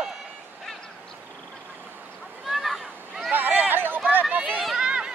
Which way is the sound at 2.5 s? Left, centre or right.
Centre.